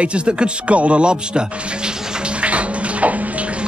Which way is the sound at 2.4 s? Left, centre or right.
Right.